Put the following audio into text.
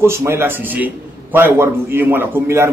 Ko Soumaïla Cissé k'a ye wari dun UEMOA la, ko miliyari.